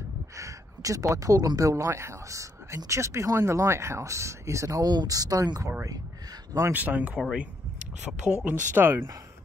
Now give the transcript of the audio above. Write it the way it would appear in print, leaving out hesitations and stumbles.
Just by Portland Bill Lighthouse. And just behind the lighthouse is an old stone quarry, limestone quarry for Portland stone.